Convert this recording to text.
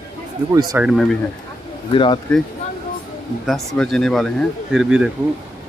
देखो इस साइड में भी है। अभी रात के 10 बजने वाले हैं, फिर भी देखो।